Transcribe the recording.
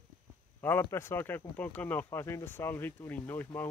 Fala pessoal que acompanha o canal Fazenda Saulo Vitorino. Hoje mais